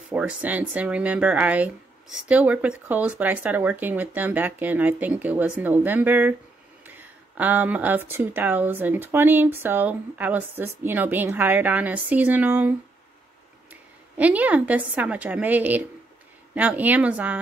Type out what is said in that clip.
And remember, I still work with Kohl's, but I started working with them back in, I think it was November of 2020. So I was just, you know, being hired on as seasonal. And yeah, this is how much I made. Now Amazon.